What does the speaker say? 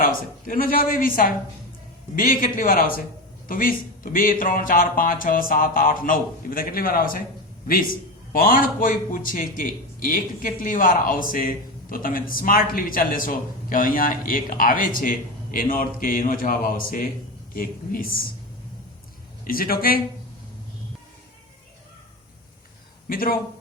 આવશે? તો એનો જવાબ એ 20 આવે. બે કેટલી વાર આવશે? તો 20. તો 2, 3, 4, 5, 6, 7, 8, 9, એ બધા કેટલી વાર આવશે? 20. પણ કોઈ પૂછે કે એક કેટલી વાર આવશે, તો તમે સ્માર્ટલી વિચાર લેશો કે અહીંયા એક આવે છે, એનો અર્થ કે એનો જવાબ આવશે 21. Is it okay મિત્રો?